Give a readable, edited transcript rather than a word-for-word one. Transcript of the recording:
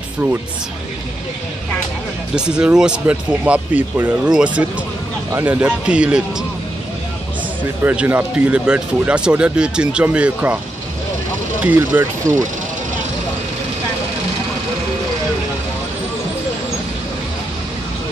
Fruits. This is a roast breadfruit, my people. They roast it and then they peel it. See, Virginia peel the breadfruit. That's how they do it in Jamaica. Peel breadfruit.